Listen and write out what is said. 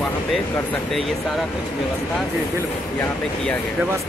वहाँ पे कर सकते हैं। ये सारा कुछ व्यवस्था जी बिल्कुल यहाँ पे किया गया। व्यवस्था।